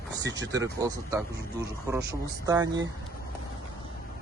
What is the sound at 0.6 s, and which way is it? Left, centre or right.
Speech, centre.